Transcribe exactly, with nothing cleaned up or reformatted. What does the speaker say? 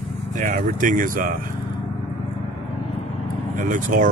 Yeah, everything is, uh, it looks horrible.